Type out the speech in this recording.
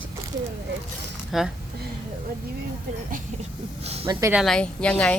เป็นอะไร ฮะ วันนี้ไม่รู้เป็นอะไร มันเป็นอะไรยังไง